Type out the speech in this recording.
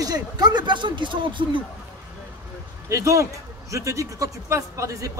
Comme les personnes qui sont en dessous de nous. Et donc, je te dis que quand tu passes par des épreuves,